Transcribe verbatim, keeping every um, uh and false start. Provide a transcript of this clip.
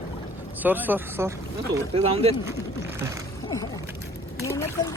Sir sir sir. ते जाऊन दे.